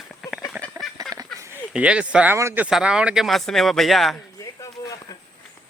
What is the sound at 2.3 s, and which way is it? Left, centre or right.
Speech, right.